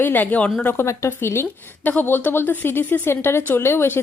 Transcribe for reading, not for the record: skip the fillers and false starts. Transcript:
লাগে, অন্যরকম একটা ফিলিং। দেখো বলতে বলতে সিডিসি সেন্টারে চলেও এসেছি।